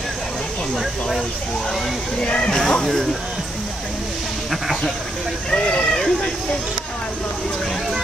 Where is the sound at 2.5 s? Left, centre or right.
Centre.